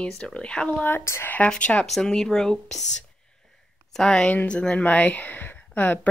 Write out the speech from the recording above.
Don't really have a lot. Half chaps and lead ropes, signs, and then my